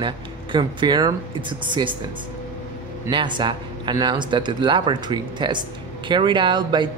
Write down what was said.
confirmed its existence. NASA announced that the laboratory test carried out by